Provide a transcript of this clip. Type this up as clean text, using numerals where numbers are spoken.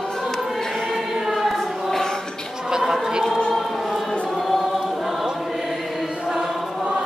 Je prendrai après.